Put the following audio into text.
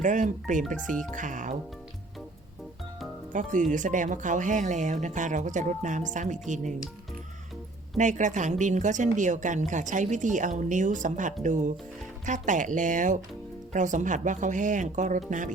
เริ่มเปลี่ยนเป็นสีขาว ก็คือแสดงว่าเขาแห้งแล้วนะคะ เราก็จะรดน้ำซ้ำอีกทีหนึ่ง ในกระถางดินก็เช่นเดียวกันค่ะ ใช้วิธีเอานิ้วสัมผัสดู ถ้าแตะแล้วเราสัมผัสว่าเขาแห้งก็รดน้ำ